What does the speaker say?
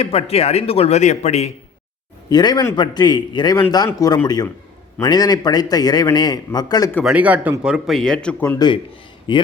பற்றி அறிந்து கொள்வது எப்படி? இறைவன் பற்றி இறைவன்தான் கூற முடியும். மனிதனை படைத்த இறைவனே மக்களுக்கு வழிகாட்டும் பொறுப்பை ஏற்றுக்கொண்டு.